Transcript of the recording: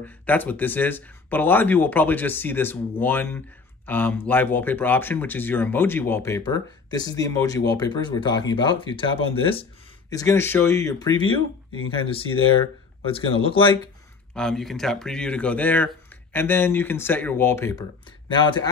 That's what this is. But a lot of you will probably just see this one live wallpaper option, which is your emoji wallpaper. This is the emoji wallpapers we're talking about. If you tap on this, it's going to show you your preview. You can kind of see there what it's going to look like. You can tap preview to go there, and then you can set your wallpaper. Now to